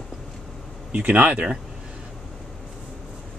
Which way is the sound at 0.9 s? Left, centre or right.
Right.